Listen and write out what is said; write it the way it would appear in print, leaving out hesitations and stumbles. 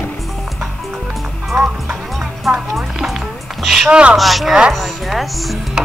Sure, I guess.